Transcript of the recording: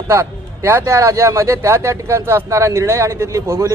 त्या त्या राज्यामध्ये त्या त्या ठिकाणचा असणारा निर्णय आणि तिथली भौगोलिक.